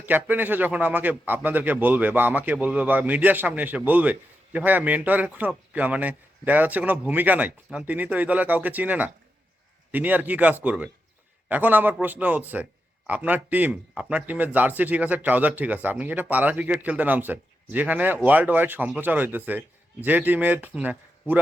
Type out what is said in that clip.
Captain এসে যখন আমাকে, আপনাদেরকে বলবে বা আমাকে বলবে বা মিডিয়ার সামনে এসে বলবে যে ভাইয়া মেন্টরের কোনো মানে দেখা যাচ্ছে কোনো ভূমিকা নাই, কারণ তিনি তো এই দলের কাউকে চিনে না, তিনি আর কি কাজ করবে। এখন আমার প্রশ্ন হচ্ছে, আপনার টিমের জার্সি ঠিক আছে, ট্রাউজার ঠিক আছে, আপনি কি এটা পাড়া ক্রিকেট খেলতে নামছেন যেখানে ওয়ার্ল্ড ওয়াইড সম্প্রচার হইতেছে, যে টিমের পুরা